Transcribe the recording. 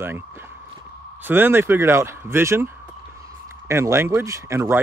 Thing. So then they figured out vision and language and writing.